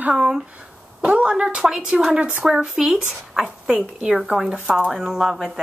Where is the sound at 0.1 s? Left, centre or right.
Centre.